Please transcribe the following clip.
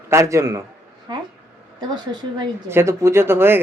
কার জন্য? হ্যাঁ, তোমার শ্বশুর বাড়ির জন্য। সে তো পুজো তো হয়ে।